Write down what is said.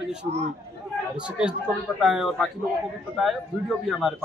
बजे शुरू हुई। ऋषिकेश जी को भी पता है और बाकी लोगों को भी पता है, वीडियो भी हमारे पास।